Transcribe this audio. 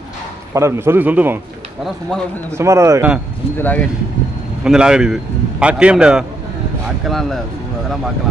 படம் சொல்லு சொல்லுவாங்க. படம் சும்மா தான். சுமாராக தான் இருக்கா? கொஞ்சம் லாக் அடிக்குது. கொஞ்சம் லாக் அடிக்குது. பார்க்கவே முடியாதா? பார்க்கலாம் இல்லை, அதெல்லாம் பார்க்கலாம்.